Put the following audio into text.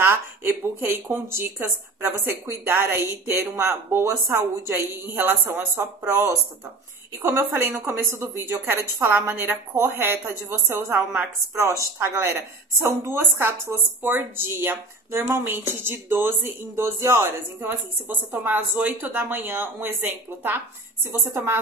Tá? E-book aí com dicas para você cuidar aí, ter uma boa saúde aí em relação à sua próstata. E como eu falei no começo do vídeo, eu quero te falar a maneira correta de você usar o Max Prost, tá, galera? São duas cápsulas por dia, normalmente de 12 em 12 horas. Então, assim, se você tomar às 8 da manhã, um exemplo, tá? Se você tomar